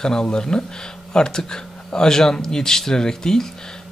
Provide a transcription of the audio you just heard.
Kanallarını artık ajan yetiştirerek değil,